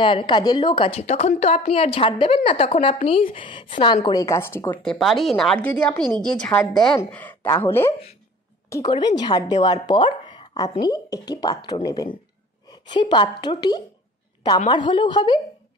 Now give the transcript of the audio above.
কাজের লোক আছে, তখন তো আপনি আর ঝাড় দেবেন না, তখন আপনি স্নান করে এই কাজটি করতে পারেন। আর যদি আপনি নিজে ঝাড় দেন তাহলে কি করবেন, ঝাড় দেওয়ার পর আপনি একটি পাত্র নেবেন। সেই পাত্রটি তামার হলেও হবে।